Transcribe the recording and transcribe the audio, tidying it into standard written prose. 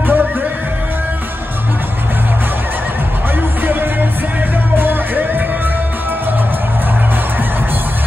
Are you feeling inside over here?